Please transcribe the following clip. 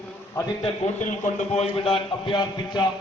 അതിന്റെ കൂട്ടിൽ കൊണ്ടുപോയി വിടാൻ അഭ്യർത്ഥിച്ച.